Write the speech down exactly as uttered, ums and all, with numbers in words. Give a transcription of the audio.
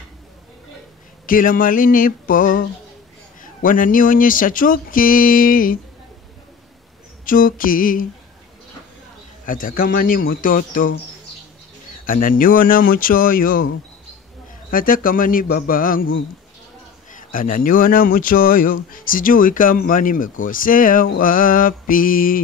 Kila mali nipo wananionyesha chuki chuki, hata kama ni mtoto ananiona mchoyo, hata kama ni babangu ananiona mchoyo, sijui kama nimekosea wapi.